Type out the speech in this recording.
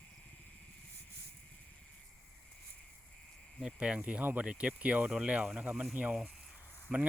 ในแปลงที่เฮาบ่ได้เก็บเกี่ยวโดนแล้วนะครับ มันเหี่ยว มัน